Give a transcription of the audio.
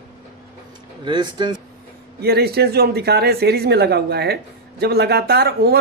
Resistance, ये resistance जो हम दिखा रहे हैं सीरीज में लगा हुआ है, जब लगातार ओवर।